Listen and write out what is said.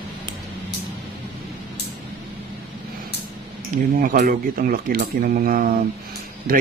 Yun mga kalugit, ang laki-laki ng mga dry.